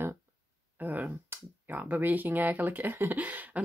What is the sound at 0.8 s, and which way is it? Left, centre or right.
Speech, right.